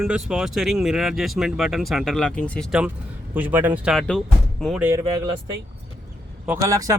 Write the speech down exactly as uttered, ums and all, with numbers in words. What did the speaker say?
Windows, power steering, mirror adjustment button, centre locking system, push button start, మూడు air బ్యాగులు వస్తాయి. ఒక లక్ష.